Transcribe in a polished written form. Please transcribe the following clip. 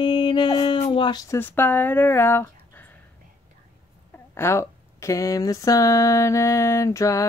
And washed the spider out. Out came the sun and dried.